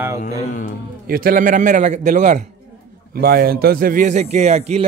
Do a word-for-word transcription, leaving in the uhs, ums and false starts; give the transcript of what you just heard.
Ah, ok. ¿Y usted es la mera mera la- del hogar? Vaya, entonces fíjese que aquí le